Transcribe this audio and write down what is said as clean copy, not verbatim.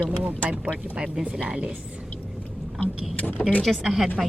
Mo 5:45 din sila alis. Okay. They're just ahead by